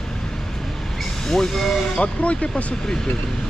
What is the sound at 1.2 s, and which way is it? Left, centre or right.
Speech, centre.